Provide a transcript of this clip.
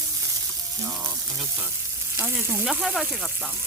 야, 삼겹살. 아니, 동네 할바지 같다.